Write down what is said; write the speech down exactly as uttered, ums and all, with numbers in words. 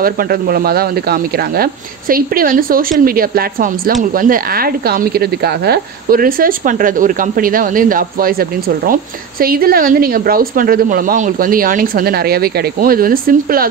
Cover பண்ணுறது மூலமாக தான் வந்து காமிக்கிறாங்க. ஸோ இப்படி வந்து சோஷியல் மீடியா பிளாட்ஃபார்ம்ஸில் உங்களுக்கு வந்து ஆட் காமிக்கிறதுக்காக ஒரு ரிசர்ச் பண்ணுறது ஒரு கம்பெனி தான் வந்து இந்த அப்வாய்ஸ் அப்படின்னு சொல்கிறோம். ஸோ இதில் வந்து நீங்கள் ப்ரௌஸ் பண்ணுறது மூலமாக உங்களுக்கு வந்து ஏர்னிங்ஸ் வந்து நிறையவே கிடைக்கும். இது வந்து சிம்பிளாக.